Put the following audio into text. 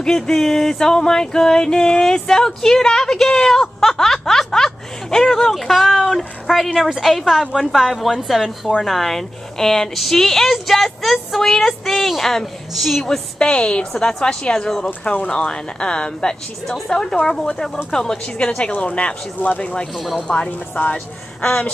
Look at this. Oh my goodness. So cute, Abigail. In her little cone. Her ID number is A5151749. And she is just the sweetest thing. She was spayed, so that's why she has her little cone on. But she's still so adorable with her little cone. Look, she's going to take a little nap. She's loving like the little body massage.